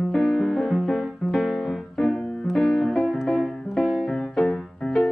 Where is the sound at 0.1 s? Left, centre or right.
Centre.